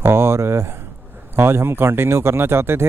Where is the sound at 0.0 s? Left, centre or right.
Right.